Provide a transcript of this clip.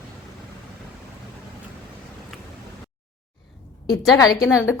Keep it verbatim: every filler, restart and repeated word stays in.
ഇച്ച കഴിക്കുന്നുണ്ട്.